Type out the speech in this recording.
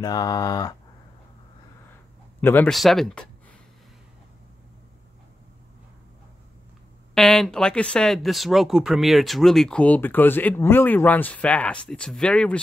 November 7th. And like I said, this Roku Premiere, it's really cool because it really runs fast. It's very